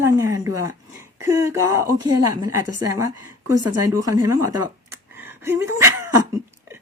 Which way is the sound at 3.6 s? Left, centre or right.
Right.